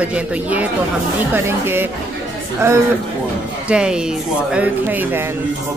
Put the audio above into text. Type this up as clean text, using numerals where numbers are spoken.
बजे, तो ये तो हम नहीं करेंगे। Oh, days. Okay then.